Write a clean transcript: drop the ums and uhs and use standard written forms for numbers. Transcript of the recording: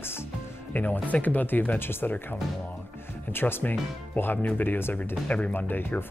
You know, and think about the adventures that are coming along. And trust me, we'll have new videos every Monday here.